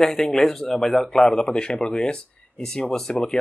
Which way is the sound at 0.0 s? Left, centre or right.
Centre.